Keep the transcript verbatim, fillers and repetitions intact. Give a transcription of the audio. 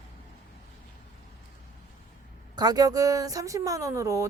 가격은 삼십만 원으로.